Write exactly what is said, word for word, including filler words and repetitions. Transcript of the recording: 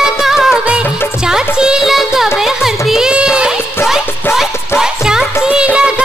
लगावे, चाची लगावे हरदी, चाची।